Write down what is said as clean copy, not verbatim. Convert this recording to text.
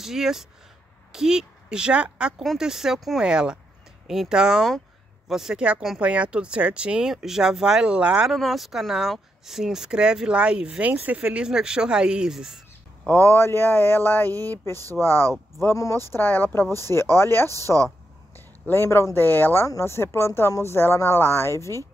Dias que já aconteceu com ela. Então, você quer acompanhar tudo certinho, já vai lá no nosso canal, se inscreve lá e vem ser feliz no Workshow Raízes. Olha ela aí, pessoal. Vamos mostrar ela para você. Olha só. Lembram dela? Nós replantamos ela na live.